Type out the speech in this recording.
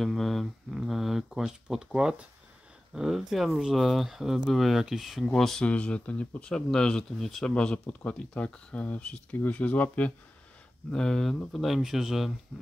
Będziemy kłaść podkład. Wiem, że były jakieś głosy, że to niepotrzebne, że to nie trzeba, że podkład i tak wszystkiego się złapie. No wydaje mi się, że